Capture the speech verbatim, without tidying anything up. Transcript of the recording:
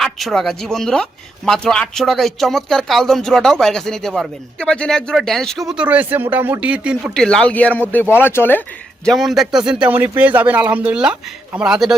আটশো টাকা। জি বন্ধুরা, মাত্র আটশো টাকা এই চমৎকার কালদম জোড়াটাও বাইরের কাছে নিতে পারবেন। দেখতে পাচ্ছেন এক জোড়া ড্যানিশ কবুতর রয়েছে, মোটামুটি তিন ফুটি লাল গিয়ার মধ্যে বলা চলে, যেমন দেখতেছেন তেমনই পেয়ে যাবেন আলহামদুলিল্লাহ। আমার হাতে।